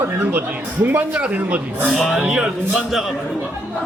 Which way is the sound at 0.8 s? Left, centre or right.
Right.